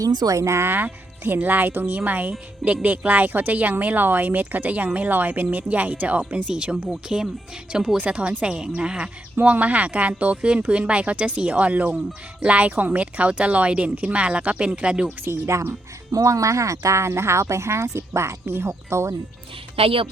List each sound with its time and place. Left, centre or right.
0.0 s speech: right
1.4 s speech: right
16.1 s speech: right